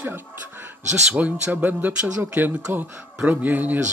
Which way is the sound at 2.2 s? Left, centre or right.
Right.